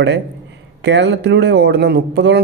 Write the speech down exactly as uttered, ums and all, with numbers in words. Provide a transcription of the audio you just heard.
കേരളത്തിലൂടെ ഓടുന്ന മുപ്പതോളം.